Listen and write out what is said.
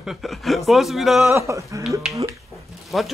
고맙습니다.